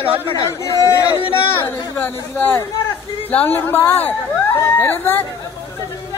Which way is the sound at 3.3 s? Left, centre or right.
Left.